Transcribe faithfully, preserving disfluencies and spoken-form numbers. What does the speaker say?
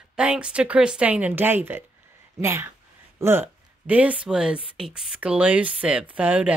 Thanks to Christine and David. Now, look, this was exclusive photo.